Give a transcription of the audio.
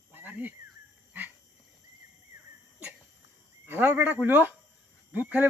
বাবা রে, হালার বেটা কইলো দুধ খেলে।